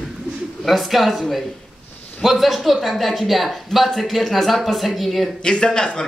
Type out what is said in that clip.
Рассказывай. Вот за что тогда тебя 20 лет назад посадили? Из-за насморка.